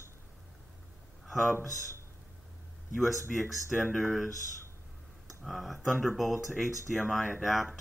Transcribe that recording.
Hubs, USB extenders, Thunderbolt to HDMI adapter.